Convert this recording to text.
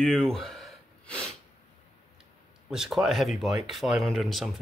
It's quite a heavy bike, 500 and something.